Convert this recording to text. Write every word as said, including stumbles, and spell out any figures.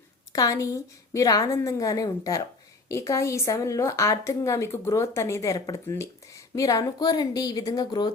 కానీ మీరు ఆనందంగానే ఉంటారు. ఇక ఈ సమయంలో ఆర్థికంగా మీకు గ్రోత్ అనేది ఏర్పడుతుంది. మీరు అనుకోరండి ఈ విధంగా గ్రోత్.